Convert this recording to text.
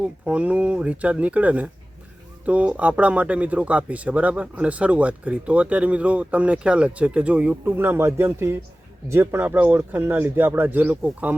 ફોનનું recharge નીકળે ને તો આપણા માટે મિત્રો કાફી છે, બરાબર. અને શરૂઆત કરી તો અત્યારે મિત્રો તમને ખ્યાલ જ છે કે જો યુટ્યુબના માધ્યમથી જે પણ આપણા ઓળખાણના લીધે આપણા જે લોકો કામ.